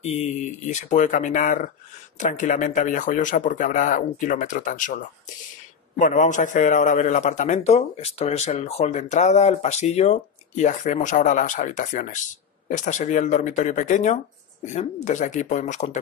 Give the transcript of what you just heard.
Y se puede caminar tranquilamente a Villajoyosa porque habrá un kilómetro tan solo. Bueno, vamos a acceder ahora a ver el apartamento. Esto es el hall de entrada, el pasillo, y accedemos ahora a las habitaciones. Este sería el dormitorio pequeño, ¿eh? Desde aquí podemos contemplar.